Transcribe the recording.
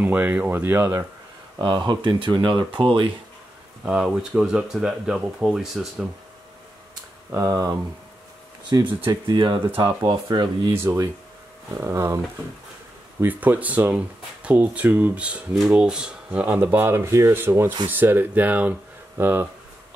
Way or the other, hooked into another pulley, which goes up to that double pulley system. Seems to take the top off fairly easily. We've put some pull tubes, noodles on the bottom here, so once we set it down,